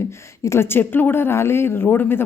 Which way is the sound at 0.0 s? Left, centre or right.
Left.